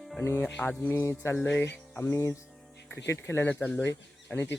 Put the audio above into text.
आणि आज मी चाललो आहे, आम्ही क्रिकेट खेळायला चाललो आहे आणि ती.